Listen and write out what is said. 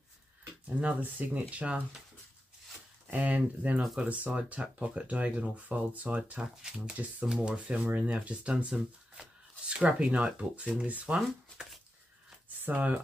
Another signature. And then I've got a side tuck pocket, diagonal fold, side tuck, and just some more ephemera in there. I've just done some scrappy notebooks in this one. So